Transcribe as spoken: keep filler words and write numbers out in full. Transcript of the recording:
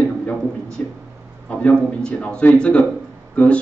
成比较不明显，啊，比较不明显哦，所以这个格式。